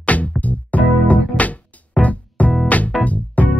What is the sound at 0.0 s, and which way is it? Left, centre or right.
Music, left.